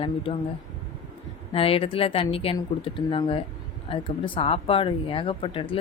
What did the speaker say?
கிளம்பிட்டோங்க. நிறைய இடத்துல தண்ணி கேன் கொடுத்துட்டு இருந்தாங்க. அதுக்கப்புறம் சாப்பாடு ஏகப்பட்ட இடத்துல.